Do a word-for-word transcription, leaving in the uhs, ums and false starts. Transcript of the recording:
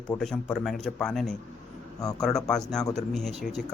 Potassium परमँगनेटच्या पाण्याने करडं पाजण्या अगोदर मी हे शेळीचे.